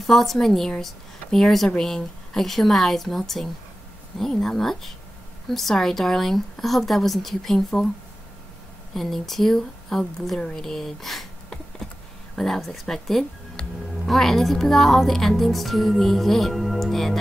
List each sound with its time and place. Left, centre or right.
0.0 s speech: centre
8.9 s speech: centre
12.4 s speech: centre
13.6 s speech: centre
14.0 s speech: centre